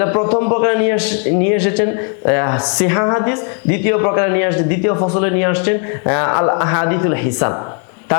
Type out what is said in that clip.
প্রথম প্রকারে নিয়ে এসেছেন সিহা হাদিস, দ্বিতীয় প্রকারে নিয়ে আসছেন, দ্বিতীয় ফসলে নিয়ে আসছেন আল হাদিসুল হিসান।